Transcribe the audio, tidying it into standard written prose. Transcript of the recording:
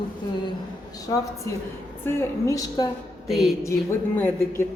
Тут шафці це мішка Теді, ведмедики.